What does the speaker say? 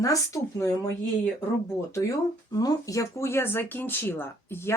Наступною моєю роботою, ну, яку я закінчила, я